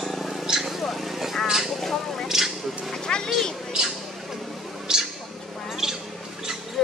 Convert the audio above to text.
អាពុកធំមែនអាឆាលី។